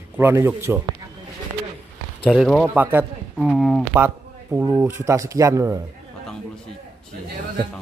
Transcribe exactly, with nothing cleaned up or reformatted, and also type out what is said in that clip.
Kulone Yogyo. Jare mau paket empat puluh juta sekian. Patang puluh siji.